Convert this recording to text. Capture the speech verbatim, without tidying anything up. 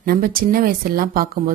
நம்ம சின்ன வயசுலலாம் பார்க்கும்போது.